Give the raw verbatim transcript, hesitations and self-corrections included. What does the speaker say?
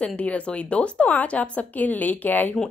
सिंधी रसोई। दोस्तों आज आप सबके लिए लेके आई हूँ।